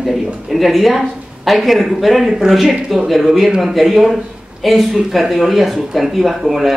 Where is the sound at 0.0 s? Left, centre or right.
Centre.